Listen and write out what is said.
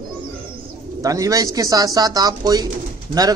दानिश भाई, इसके साथ साथ आप कोई नर